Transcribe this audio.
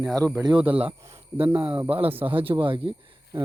ಯಾರೂ ಬೆಳೆಯೋದಲ್ಲ. ಇದನ್ನು ಭಾಳ ಸಹಜವಾಗಿ.